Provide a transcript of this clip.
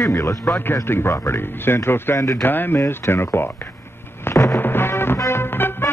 Cumulus Broadcasting Property. Central Standard Time is 10 o'clock.